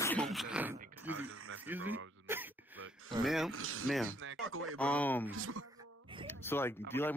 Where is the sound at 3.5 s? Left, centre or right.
Right.